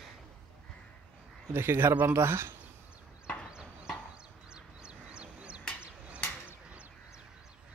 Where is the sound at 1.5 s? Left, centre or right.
Right.